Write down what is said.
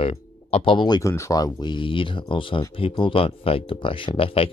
I probably couldn't try weed. Also, people don't fake depression, they fake